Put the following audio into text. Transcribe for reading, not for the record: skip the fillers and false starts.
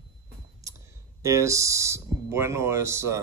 Es bueno, es